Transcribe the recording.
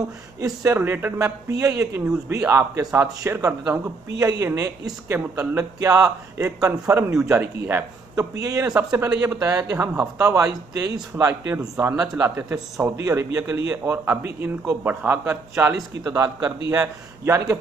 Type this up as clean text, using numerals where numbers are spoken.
इससे रिलेटेड मैं PIA की न्यूज़ भी आपके साथ शेयर कर देता हूं कि PIA ने इसके मुतल्लिक क्या एक कंफर्म न्यूज़ जारी की है। तो PIA ने सबसे पहले यह बताया कि हम हफ्ता वाइज 23 फ्लाइटें रोज़ाना चलाते थे सऊदी अरेबिया के लिए और अभी इनको बढ़ाकर 40 की तादाद कर दी है, यानी कि।